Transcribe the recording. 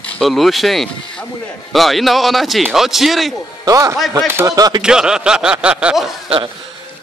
Ô, luxo, hein? Vai, moleque. Não, aí não, ó, Nardinho. Ó o tiro, hein? Ó. Vai, vai, volta. Aqui, ó.